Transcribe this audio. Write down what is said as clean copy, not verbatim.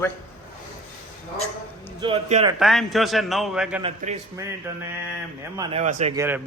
જો અત્યારે ટાઈમ થયો છે 9:30 અને મહેમાન એવા છે ઘરે.